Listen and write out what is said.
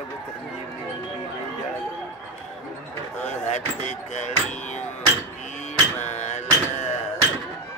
हथकड़ियों की माला।